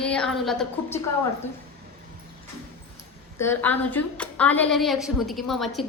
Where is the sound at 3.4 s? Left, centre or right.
Centre.